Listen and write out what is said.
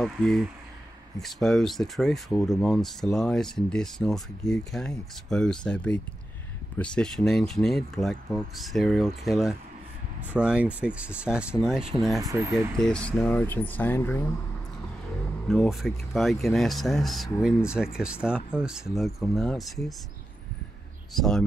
Help you expose the truth, all the monster lies in this Norfolk, UK. Expose their big precision engineered black box serial killer frame fix assassination, Africa, Dis, Norwich and Sandringham, Norfolk Pagan SS, Windsor Gestapo, the local Nazis, Simon.